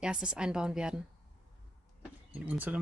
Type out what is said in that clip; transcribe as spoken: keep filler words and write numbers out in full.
Erstes einbauen werden. In unserem.